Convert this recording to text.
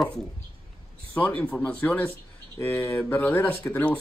Son informaciones verdaderas que tenemos.